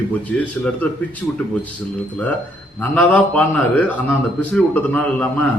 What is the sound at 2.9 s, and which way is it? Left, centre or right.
A man's voice, centre.